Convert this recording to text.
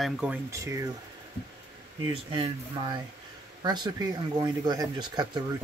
I'm going to use in my recipe. I'm going to go ahead and just cut the root.